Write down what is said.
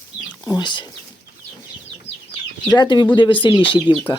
Ось. Вже тобі буде веселіше, дівка.